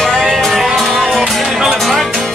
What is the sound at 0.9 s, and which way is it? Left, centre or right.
Music, centre.